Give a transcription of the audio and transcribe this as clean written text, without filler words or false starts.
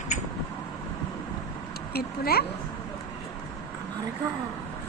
এরপরে। আমার।